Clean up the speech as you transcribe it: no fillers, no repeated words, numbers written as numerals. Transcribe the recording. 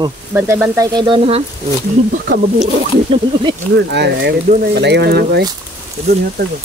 Bantay-bantay kayo doon ha. Baka maburo ka na naman ulit. Ay, palayo na lang ko eh. Doon hatag.